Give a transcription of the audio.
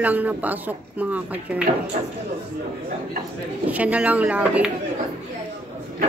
Lang napasok, mga ka-journey. Siya na lang lagi.